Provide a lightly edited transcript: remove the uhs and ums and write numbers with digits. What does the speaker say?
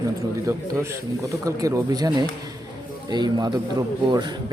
নিয়ন্ত্রণ অধিদপ্তর। গতকালকের অভিযানে এই মাদকদ্রব্যর।